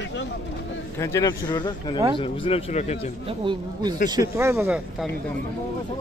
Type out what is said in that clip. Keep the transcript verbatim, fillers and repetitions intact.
Kanchani ham tushiraverda, o'zini o'zini ham tushiraver kanchani. O'zi tushib turadi bozor taniydi.